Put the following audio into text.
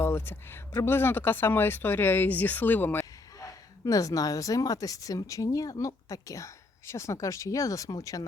Приблизно така сама історія і зі сливами. Не знаю, займатися цим чи ні. Ну, таке. Чесно кажучи, я засмучена.